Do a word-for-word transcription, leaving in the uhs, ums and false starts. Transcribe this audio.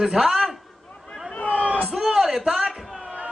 Га? З волі, так?